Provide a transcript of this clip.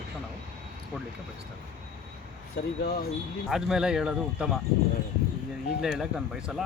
ನಾವು ಕೊಡಲಿಕ್ಕೆ ಬಯಸ್ತೇವೆ. ಸರ್, ಈಗ ಇಲ್ಲಿ ಆದಮೇಲೆ ಹೇಳೋದು ಉತ್ತಮ. ಈಗಲೇ ಹೇಳೋಕ್ಕೆ ನಾನು ಬಯಸಲ್ಲ.